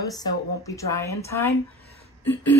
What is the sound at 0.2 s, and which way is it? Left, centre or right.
A woman's voice, centre.